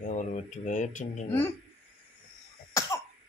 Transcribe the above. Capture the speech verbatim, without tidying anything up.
আমার একটু।